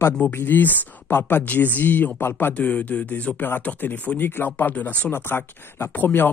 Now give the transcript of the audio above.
Pas de Mobilis, on parle pas de Jay-Z, on parle pas des opérateurs téléphoniques. Là, on parle de la Sonatrach, la première